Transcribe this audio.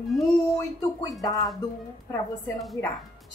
Muito cuidado para você não virar.